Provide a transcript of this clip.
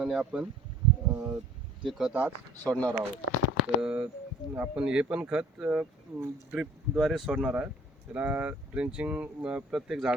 आणि आपण ते खत आज सोडणार आहोत. तर आपण हे पण खत ड्रिपद्वारे सोडणार आहे. त्याला ड्रेंचिंग प्रत्येक झाड.